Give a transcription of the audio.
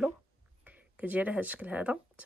كتجي على هذا الشكل هذا.